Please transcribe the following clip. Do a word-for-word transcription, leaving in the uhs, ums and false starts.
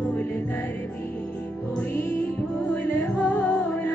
भूल कर भी कोई भूल हो।